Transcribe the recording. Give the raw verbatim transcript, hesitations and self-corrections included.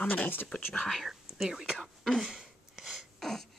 Mama needs to put you higher. There we go.